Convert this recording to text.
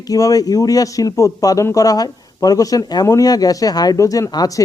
কিভাবে ইউরিয়া শিল্প উৎপাদন করা হয়? পরের কোশ্চেন, অ্যামোনিয়া গ্যাসে হাইড্রোজেন আছে।